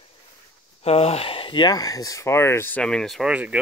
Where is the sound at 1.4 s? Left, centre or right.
Left.